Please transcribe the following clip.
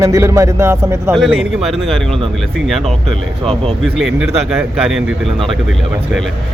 എന്തെങ്കിലും ഒരു മരുന്ന് ആ സമയത്ത് അല്ലല്ല, എനിക്ക് മരുന്ന് കാര്യങ്ങളൊന്നും തന്നില്ല. സി, ഞാൻ ഡോക്ടറല്ലേ. സോ അപ്പോൾ ഒബ്വിയസ്ലി എൻ്റെ അടുത്ത് ആ കാര്യം എന്ത് ചെയ്തില്ല, നടക്കത്തില്ല. മനസ്സിലായില്ലേ?